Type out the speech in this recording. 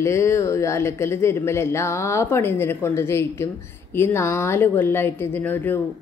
അലക്കൽ, തിരുമ്മൽ എല്ലാ പണിയും ഇതിനെ കൊണ്ട് ചെയ്യിക്കും. ഈ 4 കൊല്ലമായിട്ട് ഇതിനൊരു